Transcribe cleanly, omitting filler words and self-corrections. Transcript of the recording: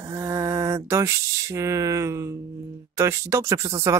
Dość dobrze przystosowany.